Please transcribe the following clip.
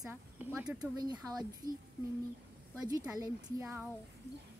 Watoto wenye hawajui nini, wajui talenti yao.